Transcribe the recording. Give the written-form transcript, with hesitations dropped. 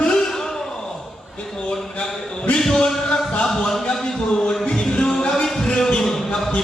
วิทูลครับวิทูล วิทูลรักษาผลครับวิทูล วิทรูครับวิทรู ทีมครับทีม